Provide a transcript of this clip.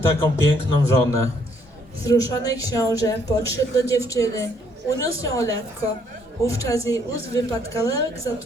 Taką piękną żonę. Wzruszony książę podszedł do dziewczyny, uniósł ją lekko. Wówczas z jej ust wypadł kawałek.